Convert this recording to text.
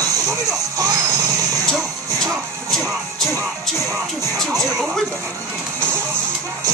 Jump, jump, jump, jump, jump, jump, jump, jump. Oh, wait.